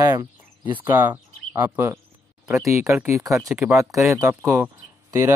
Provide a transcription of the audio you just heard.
है, जिसका आप प्रति एकड़ की खर्च की बात करें तो आपको 13।